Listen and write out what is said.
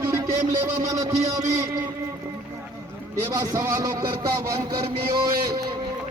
કેમ લેવામાં નથી આવી? એવા સવાલો કરતા વનકર્મીઓએ.